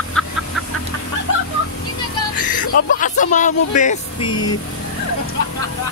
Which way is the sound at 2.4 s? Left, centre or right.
Left.